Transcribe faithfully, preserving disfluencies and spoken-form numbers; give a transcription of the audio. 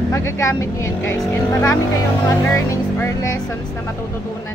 Magagamit nyo yan, guys. And marami kayong mga learnings or lessons na matututunan.